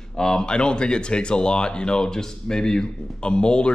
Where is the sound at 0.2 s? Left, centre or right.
Centre.